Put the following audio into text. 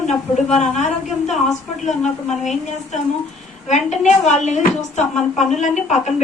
ఉన్నప్పుడు, వారు అనారోగ్యంతో హాస్పిటల్లో ఉన్నప్పుడు మనం ఏం చేస్తాము? వెంటనే వాళ్ళని చూస్తాం. మన పనులన్నీ పక్కన.